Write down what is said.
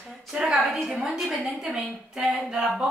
Cioè raga, vedete, mo indipendentemente dalla bocca.